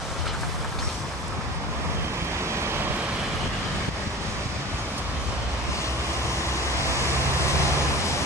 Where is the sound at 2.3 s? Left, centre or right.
Right.